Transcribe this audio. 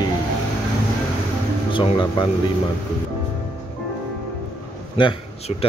0852. Nah, sudah.